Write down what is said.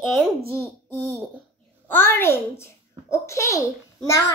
N G E. Orange. Okay, now.